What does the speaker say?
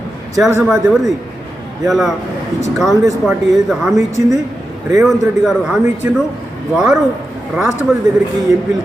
చేయాల్సిన బాధ్యత ఎవరిది? ఇలా ఇచ్చి కాంగ్రెస్ పార్టీ ఏదైతే హామీ ఇచ్చింది, రేవంత్ రెడ్డి గారు హామీ ఇచ్చిండ్రు, వారు రాష్ట్రపతి దగ్గరికి ఎంపీలు.